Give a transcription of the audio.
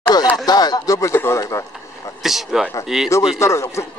Да, дубль такой, вот так, давай. Тыщ, давай. Дубль второй.